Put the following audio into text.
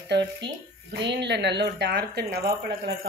30. க்ரீனில் நல்ல ஒரு டார்க் நவாப்பழ கலர்.